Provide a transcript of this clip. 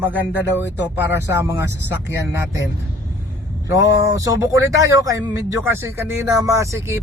Maganda daw ito para sa mga sasakyan natin. So, subok ulit tayo kay medyo kasi kanina masikip.